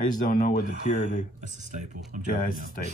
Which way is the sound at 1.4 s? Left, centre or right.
Right.